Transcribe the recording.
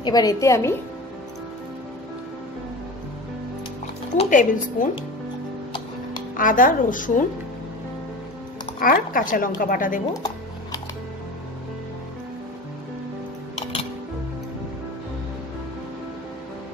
এবার এতে আমি 2 টেবিল স্পুন আদা, রসুন আর কাঁচা লঙ্কা বাটা দেব।